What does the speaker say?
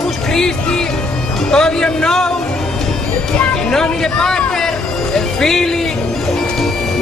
Christi, custodiam nos, in nomine Pater et Filii.